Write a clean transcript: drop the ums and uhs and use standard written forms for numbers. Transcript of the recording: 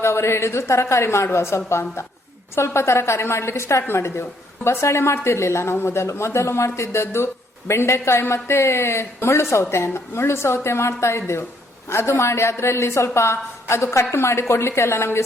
ಅವರು ಹೇಳಿದ್ರು ತರಕಾರಿ ಮಾಡುವ ಸ್ವಲ್ಪ ಅಂತ. ಸ್ವಲ್ಪ ತರಕಾರಿ ಮಾಡ್ಲಿಕ್ಕೆ ಸ್ಟಾರ್ಟ್ ಮಾಡಿದೆವು. ಬಸಳೆ ಮಾಡ್ತಿರ್ಲಿಲ್ಲ ನಾವು ಮೊದಲು. ಮೊದಲು ಮಾಡ್ತಿದ್ದದ್ದು ಬೆಂಡೆಕಾಯಿ ಮತ್ತೆ ಮುಳ್ಳು ಸೌತೆಯನ್ನು, ಮುಳ್ಳು ಸೌತೆ ಮಾಡ್ತಾ ಇದ್ದೆವು. ಅದು ಮಾಡಿ ಅದರಲ್ಲಿ ಸ್ವಲ್ಪ ಅದು ಕಟ್ ಮಾಡಿ ಕೊಡ್ಲಿಕ್ಕೆಲ್ಲ ನಮ್ಗೆ.